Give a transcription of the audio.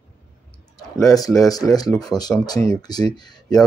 Let's look for something. You can see you have.